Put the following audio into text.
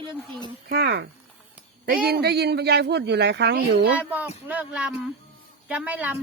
เรื่องจริง ค่ะ ได้ยินยายพูดอยู่หลายครั้งอยู่ ยายบอกเลิกลำจะไม่ลำ